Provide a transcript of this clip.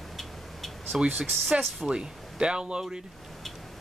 So we've successfully downloaded.